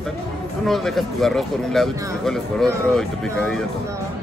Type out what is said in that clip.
Tú no dejas tu arroz por un lado y tus frijoles por otro y tu picadillo todo. No.